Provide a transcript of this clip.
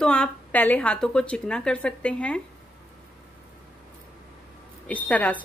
तो आप पहले हाथों को चिकना कर सकते हैं इस तरह।